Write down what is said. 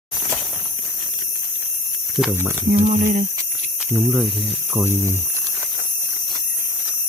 คือดอกไม้ ยุ้มมาเลยเลย ยุ้มเลยแท้ กอยังไง